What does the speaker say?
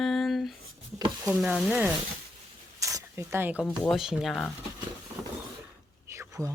이렇게 보면은 일단 이건 무엇이냐. 이게 뭐야?